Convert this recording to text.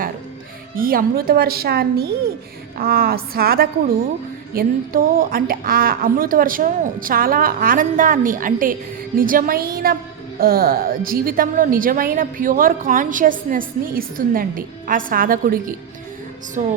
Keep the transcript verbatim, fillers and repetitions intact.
ఈ అమృతవర్షాన్ని ఆ సాధకుడు ఎంతో, అంటే ఆ అమృతవర్షం చాలా ఆనందాన్ని, అంటే నిజమైన జీవితంలో నిజమైన ప్యూర్ కాన్షియస్నెస్ని ఇస్తుందండి ఆ సాధకుడికి. సో.